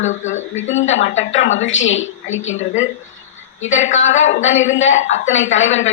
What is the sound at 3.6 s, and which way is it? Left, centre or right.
A woman's voice, left.